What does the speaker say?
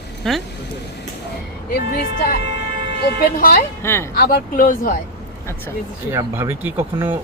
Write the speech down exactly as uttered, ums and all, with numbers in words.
হ্যাঁ, এই ব্রিজটা ওপেন হয়, হ্যাঁ, আবার ক্লোজ হয়। আচ্ছা, ভাবি কি কখনো?